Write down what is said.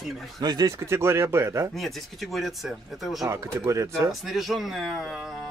Но здесь категория Б, да? Нет, здесь категория С. Это уже категория С. Да, снаряженная.